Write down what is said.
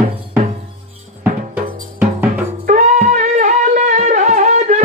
তুই হলে রাজ।